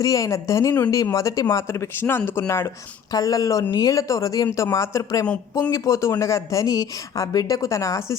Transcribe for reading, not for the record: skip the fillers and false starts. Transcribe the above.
అయిన ధని నుండి మొదటి మాతృభిక్షను అందుకున్నాడు. కళ్ళల్లో నీళ్లతో, హృదయంతో మాతృప్రేమ ఉప్పొంగిపోతూ ఉండగా ధని ఆ బిడ్డకు తన ఆశీస్సులు.